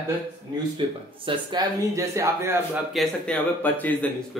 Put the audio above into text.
The newspaper. Subscribe mean जैसे आप कह सकते हैं यहाँ पे purchase the newspaper.